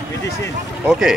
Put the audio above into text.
Medicine. Okay.